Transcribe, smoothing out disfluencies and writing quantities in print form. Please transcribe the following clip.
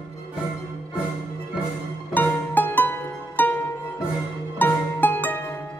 (no speech)